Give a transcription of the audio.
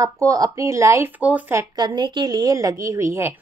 आपको अपनी लाइफ को सेट करने के लिए लगी हुई है।